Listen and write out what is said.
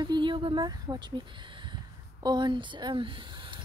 Video gemacht, Watch Me. Und